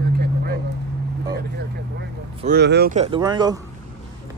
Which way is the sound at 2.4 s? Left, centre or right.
Right.